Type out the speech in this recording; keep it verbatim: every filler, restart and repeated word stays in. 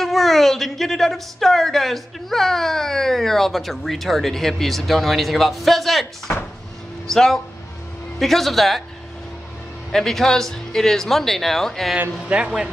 The world and get it out of stardust and rah! You're all a bunch of retarded hippies that don't know anything about physics. So, because of that, and because it is Monday now, and that went